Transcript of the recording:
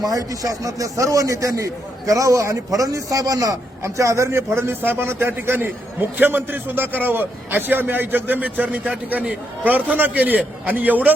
महायुती शासनातल्या सर्व नेत्यांनी करावं आणि फडणवीस साहेबांना, आमच्या आदरणीय फडणवीस साहेबांना त्या ठिकाणी मुख्यमंत्री सुद्धा करावं, अशी आम्ही आई जगदंबे चरणी त्या ठिकाणी प्रार्थना केली आहे. आणि एवढं.